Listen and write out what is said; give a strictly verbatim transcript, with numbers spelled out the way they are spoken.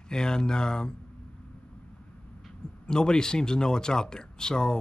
And uh, nobody seems to know it's out there. So.